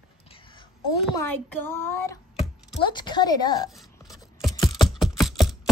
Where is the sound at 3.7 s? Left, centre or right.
Centre.